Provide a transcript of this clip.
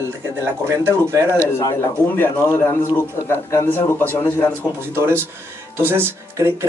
la corriente grupera, de la cumbia, ¿no? De grandes agrupaciones y grandes compositores. Entonces,